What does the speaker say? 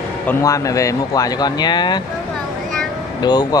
Con ngoan mẹ về mua quà cho con nhé. Đúng, quả.